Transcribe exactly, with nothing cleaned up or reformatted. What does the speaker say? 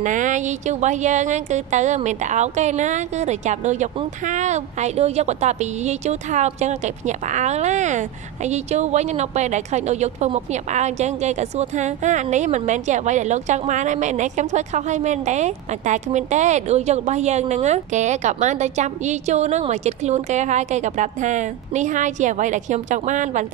ណាយីជូរបស់យើងគឺទៅមិនមែនតែអោបគេណាគឺទៅចាប់ដូចយកថើបហើយដូចយកបន្ទាប់ពីយីជូថើបអញ្ចឹងគេភ្ញាក់ផ្អើលណាហើយយីជូវិញនៅពេលដែលឃើញដូចយកធ្វើមុខភ្ញាក់ផ្អើលអញ្ចឹងគេក៏សួរថាអានេះមិនមែនជាអ្វីដែលលោកចង់បានហើយមែនទេខ្ញុំធ្វើខុសហើយមែនទេប៉ុន្តែគ្មានទេដូចយករបស់យើងហ្នឹងគេក៏បានទៅចាប់យីជូហ្នឹងមកជិតខ្លួនគេហើយគេក៏ប្រាប់ថានេះហើយជាអ្វីដែលខ្ញុំចង់បាន។